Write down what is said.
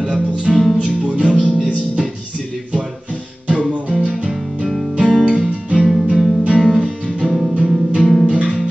À la poursuite du bonheur, j'ai décidé d'hisser les voiles. Comment?